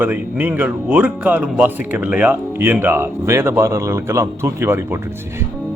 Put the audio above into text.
நீங்கள் ஒரு காலும் வாசிக்கவில்லையா என்றார். வேதபாரர்களுக்கெல்லாம் தூக்கி வாரி போட்டுடுச்சு.